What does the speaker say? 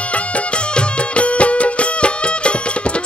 (no speech)